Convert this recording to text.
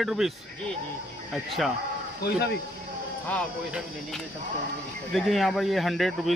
Rupees. जी जी जी। अच्छा, कोई सा भी? हाँ, कोई सा भी ले लीजिए, सब। देखिए यहाँ पर ये 100 रुपीज़।